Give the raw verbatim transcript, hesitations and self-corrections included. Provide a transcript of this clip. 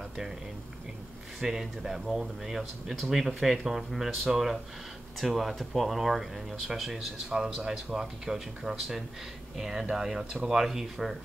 Out there and, and fit into that mold. I mean, you know, it's, it's a leap of faith going from Minnesota to uh, to Portland, Oregon, and you know, especially his, his father was a high school hockey coach in Crookston, and uh, you know, took a lot of heat for.